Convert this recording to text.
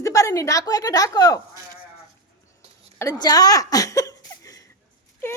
পারেনি, ডাকো একে, ডাকো। আরে যা।